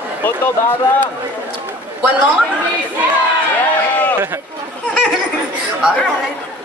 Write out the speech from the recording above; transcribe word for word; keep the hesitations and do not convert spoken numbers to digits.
Foto bareng. One more? All right.